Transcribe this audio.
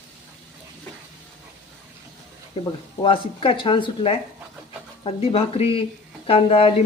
हे बघा, वास इतका छान सुटला आहे. अगदी भाकरी, कांदा, लिंबू.